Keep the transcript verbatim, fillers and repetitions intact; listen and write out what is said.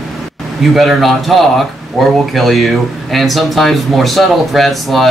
you better not talk or we'll kill you, and sometimes more subtle threats like